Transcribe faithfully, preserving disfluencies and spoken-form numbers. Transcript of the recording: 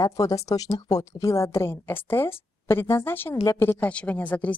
Отвода сточных вод Villa Drain эс тэ эс предназначен для перекачивания загрязненных.